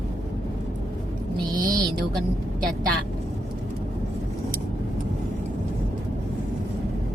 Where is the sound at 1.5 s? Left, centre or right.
Centre.